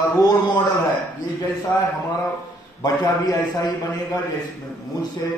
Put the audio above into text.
Role model है। ये जैसा है हमारा बच्चा भी ऐसा ही बनेगा जैसे मुझसे।